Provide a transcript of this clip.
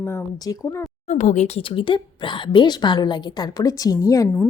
যে কোনো ভোগের খিচুড়িতে বেশ ভালো লাগে। তারপরে চিনি আর নুন।